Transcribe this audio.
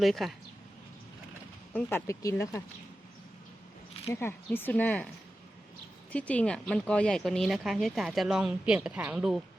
เลยค่ะ ต้องตัดไปกินแล้วค่ะ เนี่ยค่ะ มิซูน่า ที่จริงอ่ะมันกอใหญ่กว่านี้นะคะยายจ๋าจะลองเปลี่ยนกระถางดู